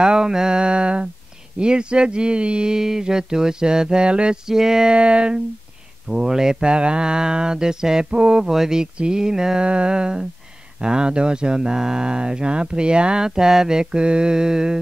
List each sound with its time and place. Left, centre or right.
0.0 s speech: centre
4.9 s music: right
6.0 s speech: centre